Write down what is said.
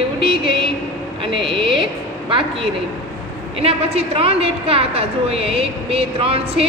ઉડી ગઈ અને એક બાકી રહી. એના પછી ત્રણ દેડકા હતા. જો અહીંયા 1, 2, 3 છે.